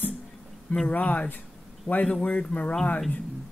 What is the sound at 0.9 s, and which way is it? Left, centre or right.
Speech, left.